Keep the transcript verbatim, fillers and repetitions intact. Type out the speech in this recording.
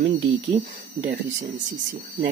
D की deficiency से।